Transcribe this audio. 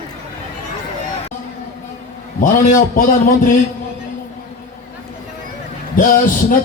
মাননীয় প্রধানমন্ত্রী দেশ।